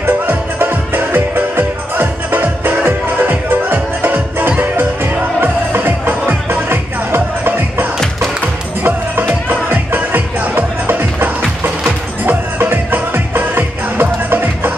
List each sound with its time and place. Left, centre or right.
0.0 s music: right